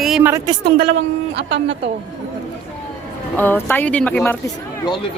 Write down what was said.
Marites tong dalawang apam na to. Oh, tayo din makimarites. You all live.